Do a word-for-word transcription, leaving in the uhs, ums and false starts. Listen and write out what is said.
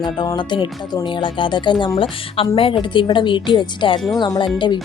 കേട്ടോ ഓണത്തിനിട്ട തുണികളൊക്കെ. അതൊക്കെ നമ്മൾ അമ്മയുടെ അടുത്ത് ഇവിടെ വീട്ടിൽ വെച്ചിട്ടായിരുന്നു നമ്മൾ എന്റെ വീട്ടിൽ.